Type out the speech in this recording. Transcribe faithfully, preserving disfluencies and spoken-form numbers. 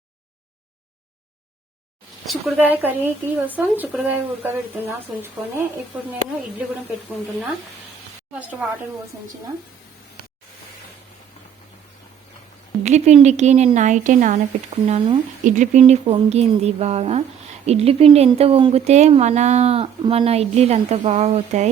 చిక్కుడుకాయ కర్రీకి కోసం చిక్కుడుకాయ ఉడకబెడుతున్నా సుంచుకొని. ఇప్పుడు నేను ఇడ్లీ కూడా పెట్టుకుంటున్నా. First water పోసించిన. ఇడ్లీ పిండికి నేను నైటే నానబెట్టుకున్నాను. ఇడ్లీ పిండి పొంగింది బాగా. ఇడ్లీ పిండి ఎంత పొంగితే మన మన ఇడ్లీలు అంత బాగా అవుతాయి.